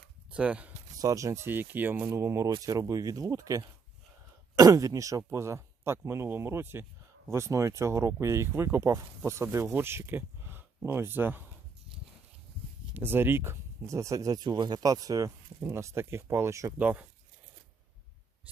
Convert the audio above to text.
Це саджанці, які я в минулому році робив відводки. Вірніше, поза так, в минулому році. Весною цього року я їх викопав, посадив горщики. Ну, ось за рік, за цю вегетацію він нас таких паличок дав.